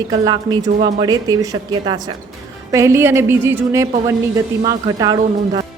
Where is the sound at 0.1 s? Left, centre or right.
Centre.